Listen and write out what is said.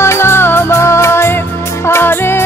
আমায় আরে।